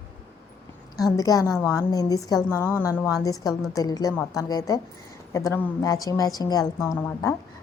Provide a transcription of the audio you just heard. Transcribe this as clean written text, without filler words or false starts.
అందుకే నా వాన్ నేను తీసుకెళ్తున్నానో నన్ను వాన్ తీసుకెళ్తుందో తెలియట్లేదు. మొత్తానికైతే ఇద్దరం మ్యాచింగ్ మ్యాచింగ్గా వెళ్తున్నాం అనమాట.